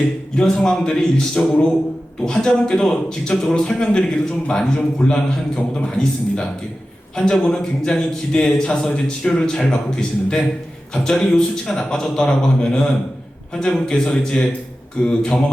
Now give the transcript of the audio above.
이런 상황들이 일시적으로 또 환자분께도 직접적으로 설명드리기도 좀 많이 좀 곤란한 경우도 많이 있습니다. 환자분은 굉장히 기대에 차서 이제 치료를 잘 받고 계시는데 갑자기 이 수치가 나빠졌다라고 하면은 환자분께서 이제 그 경험.